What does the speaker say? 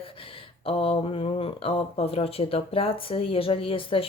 O powrocie do pracy. Jeżeli jesteśmy